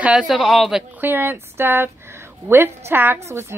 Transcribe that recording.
Because of all the clearance stuff, with tax was